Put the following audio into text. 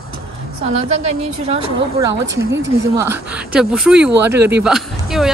算了，咱赶紧去上售楼部，让我清醒清醒吧，这不属于我这个地方。一会儿。